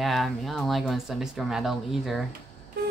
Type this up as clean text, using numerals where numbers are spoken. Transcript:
Yeah, I mean, I don't like when it's thunderstorm at all either.